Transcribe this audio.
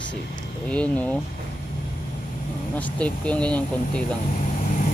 Ayun oh. Mas trip ko yung ganyan, konti lang.